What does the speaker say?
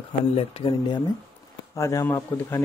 Khan electrical India में। आज हम आपको दिखाने।